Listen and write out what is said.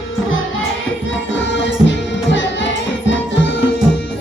गरजतो सिंह गरजतो.